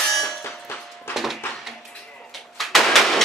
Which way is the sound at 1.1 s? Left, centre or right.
Centre.